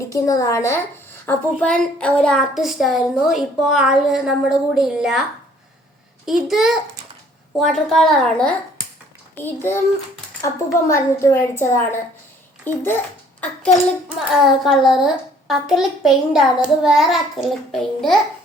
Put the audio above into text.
ഇരിക്കുന്നതാണ്. അപ്പൂപ്പൻ ഒരു ആർട്ടിസ്റ്റ് ആയിരുന്നു. ഇപ്പോൾ ആള് നമ്മുടെ കൂടെ ഇല്ല. ഇത് വാട്ടർ കളറാണ്. ഇതും അപ്പൂപ്പൻ പറഞ്ഞിട്ട് മേടിച്ചതാണ്. ഇത് acrylic colour, acrylic paint ആണ്. അത് വേറെ അക്രലിക് പെയിൻറ്.